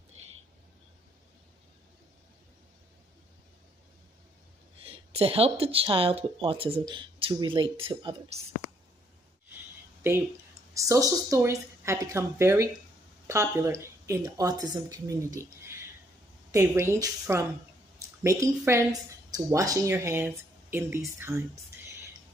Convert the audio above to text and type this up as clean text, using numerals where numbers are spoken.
To help the child with autism to relate to others. Social stories have become very popular in the autism community. They range from making friends to washing your hands in these times.